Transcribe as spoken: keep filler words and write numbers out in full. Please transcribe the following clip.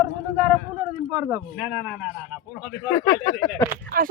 আরো পনেরো দিন পর যাবো। না না না না না না, পনেরো দিন পর।